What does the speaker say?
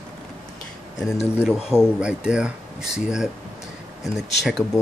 And then the little hole right there, you see that? And the checkerboard.